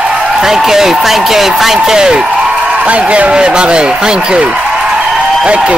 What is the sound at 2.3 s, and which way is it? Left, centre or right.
A man's voice, right.